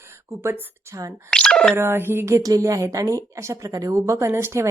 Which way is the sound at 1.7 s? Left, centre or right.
Right.